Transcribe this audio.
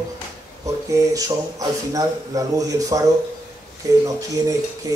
Porque son al final la luz y el faro que nos tiene que